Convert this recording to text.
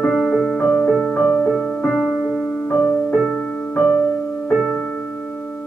(no speech)